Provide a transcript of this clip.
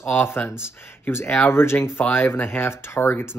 Offense. He was averaging 5.5 targets in